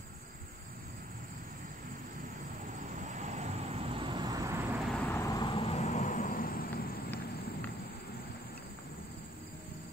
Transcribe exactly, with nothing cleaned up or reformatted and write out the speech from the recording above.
(no speech)